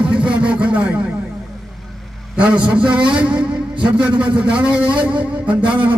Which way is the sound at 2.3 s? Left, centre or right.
Centre.